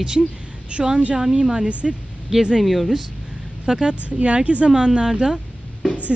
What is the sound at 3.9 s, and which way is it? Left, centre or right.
Speech, right.